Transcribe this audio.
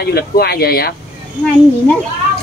Du lịch của ai về vậy? Anh gì đó.